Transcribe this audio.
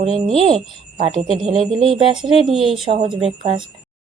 করে নিয়ে বাটিতে ঢেলে দিলেই ব্যাস রেডি এই সহজ ব্রেকফাস্ট।